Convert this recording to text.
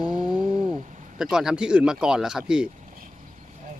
แต่ก่อนทำที่อื่นมาก่อนเหรอครับพี่ ใช่